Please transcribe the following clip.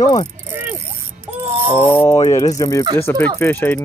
Going? Oh yeah, this is gonna be a big fish, Hayden.